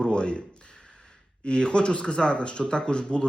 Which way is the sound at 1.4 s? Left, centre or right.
Left.